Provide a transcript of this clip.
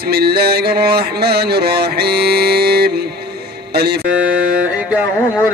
بسم الله الرحمن الرحيم. ألف هم.